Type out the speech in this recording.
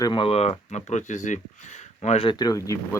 Тримала на протязі майже 3 діб.